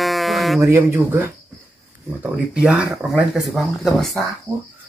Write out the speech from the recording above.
Wah, ini Mariam juga. Mau tahu dipiara, orang lain kasih bangun, kita basahur.